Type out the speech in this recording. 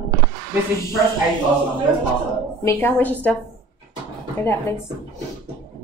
Miss, if you press A fast enough, it goes past that. Mika, where's your stuff? Go that place.